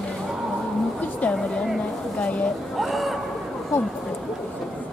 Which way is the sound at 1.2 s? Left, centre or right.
Left.